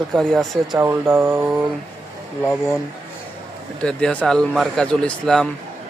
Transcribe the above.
তরকারি আছে, চাউল ডাউল, লবণ, এটা দিয়ে আছে আল মারকাজুল ইসলাম।